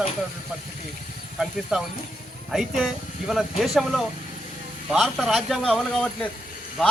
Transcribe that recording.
పరిస్థితి కనిపిస్తూ ఉంది. అయితే ఇవాళ దేశంలో భారత రాజ్యాంగం అమలు కావట్లేదు.